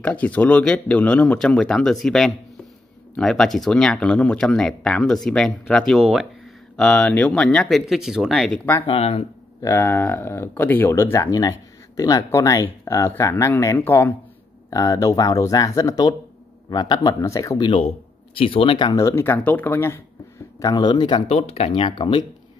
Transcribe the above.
Các chỉ số lôi gate đều lớn hơn 118 decibel. Đấy, và chỉ số nhạc lớn hơn 108 decibel ratio ấy. Nếu mà nhắc đến cái chỉ số này thì các bác có thể hiểu đơn giản như này, tức là con này khả năng nén com đầu vào đầu ra rất là tốt và tắt bật nó sẽ không bị nổ. Chỉ số này càng lớn thì càng tốt các bác nhé, càng lớn thì càng tốt, cả nhạc cả mic.